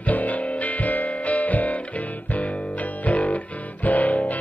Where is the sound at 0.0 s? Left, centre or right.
Left.